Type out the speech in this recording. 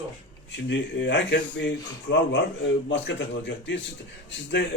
Şimdi herkes bir kural var, maske takılacak diye. Siz de.